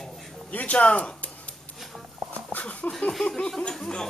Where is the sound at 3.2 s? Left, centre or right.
Centre.